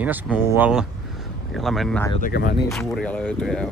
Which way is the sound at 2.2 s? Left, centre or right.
Left.